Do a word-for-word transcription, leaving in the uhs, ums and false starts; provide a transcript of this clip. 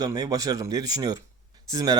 Dönmeyi başarırım diye düşünüyorum. Siz merak